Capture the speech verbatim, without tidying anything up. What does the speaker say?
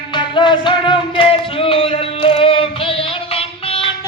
நல்ல சனம் பேசுதல்லோ.